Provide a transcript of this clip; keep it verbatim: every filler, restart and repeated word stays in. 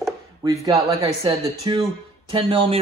We've got, like I said, the two ten millimeter.